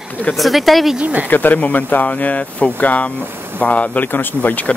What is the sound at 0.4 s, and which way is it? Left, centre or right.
Speech, centre.